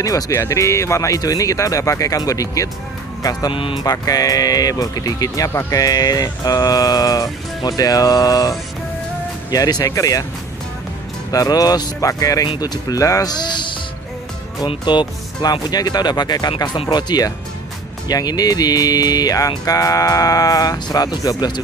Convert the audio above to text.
Ini bosku ya. Jadi warna hijau ini kita udah pakaikan body kit custom, pakai body kitnya pakai model Yaris Hacker ya. Terus pakai ring 17. Untuk lampunya kita udah pakaikan custom Proji ya. Yang ini di angka 112 juta.